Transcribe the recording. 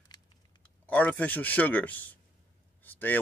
Artificial sugars. Stay